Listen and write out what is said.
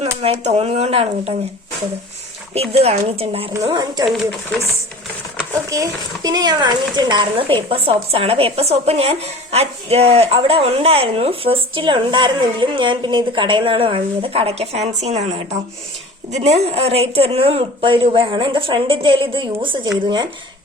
നന്നായി തോന്നിയോണ്ടാണ് കേട്ടോ ഞാൻ ഇത്. അപ്പം ഇത് വാങ്ങിയിട്ടുണ്ടായിരുന്നു 120 റുപ്പീസ്. ഓക്കെ, പിന്നെ ഞാൻ വാങ്ങിയിട്ടുണ്ടായിരുന്നത് പേപ്പർ സോപ്സ് ആണ്. പേപ്പർ സോപ്പ് ഞാൻ അവിടെ ഉണ്ടായിരുന്നു, ഫസ്റ്റിലുണ്ടായിരുന്നെങ്കിലും ഞാൻ പിന്നെ ഇത് കടയിൽ നിന്നാണ് വാങ്ങിയത്. കടയ്ക്ക് ഫാൻസി നിന്നാണ് കേട്ടോ. ഇതിന് റേറ്റ് വരുന്നത് 30 രൂപയാണ്. എന്റെ ഫ്രണ്ടിന്റെ ഇത് യൂസ് ചെയ്തു ഞാൻ.